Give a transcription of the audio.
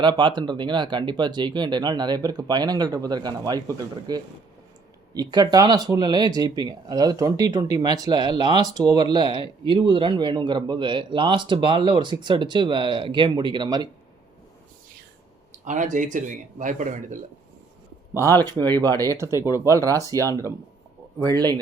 யாராவது பார்த்துட்டு இருந்தீங்கன்னா அது கண்டிப்பாக ஜெயிக்கும். இன்றைய நாள் நிறைய பேருக்கு பயணங்கள் இருப்பதற்கான வாய்ப்புகள் இருக்குது. இக்கட்டான சூழ்நிலையை ஜெயிப்பீங்க. அதாவது 20-20 மேட்ச்சில் லாஸ்ட் ஓவரில் 20 ரன் வேணுங்கிற போது லாஸ்ட் பாலில் ஒரு 6 அடித்து கேம் முடிக்கிற மாதிரி. ஆனால் ஜெயிச்சிருவீங்க, பயப்பட வேண்டியதில்லை. மகாலட்சுமி வழிபாடு ஏற்றத்தை கொடுப்பால். ராசியா நிறம் வெள்ளை.